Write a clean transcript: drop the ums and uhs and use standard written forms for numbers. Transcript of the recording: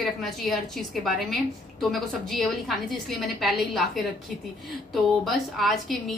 रखना चाहिए हर चीज के बारे में। तो मेरे को सब्जी ये वाली खानी थी, इसलिए मैंने पहले ही ला के रखी थी। तो बस आज के।